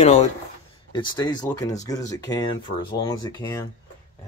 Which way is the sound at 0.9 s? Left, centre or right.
Centre.